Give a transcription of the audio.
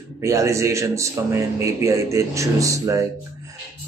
Realizations come in. Maybe I did choose like